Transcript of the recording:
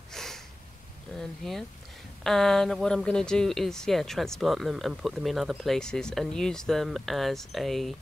And here. And what I'm going to do is, yeah, transplant them and put them in other places and use them as a